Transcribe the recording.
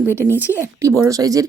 বেটে নিয়েছি। একটি বড় সাইজের।